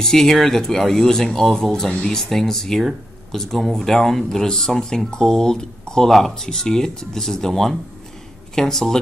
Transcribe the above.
You see here that we are using ovals and these things here. Let's go move down. There is something called callouts. You see it? This is the one. You can select.